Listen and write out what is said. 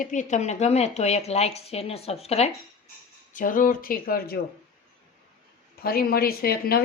Recipe તમને ગમે તો એક લાઇક, શેર ને સબસ્ક્રાઈબ જરૂરથી કરજો. ફરી મળીશું એક નવી.